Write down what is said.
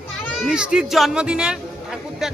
মিষ্টির জন্মদিনের ঠাকুর।